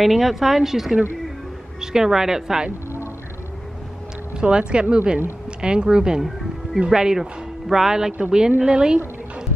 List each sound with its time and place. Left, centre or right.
0.0 s a woman's voice: centre
4.4 s a woman's voice: right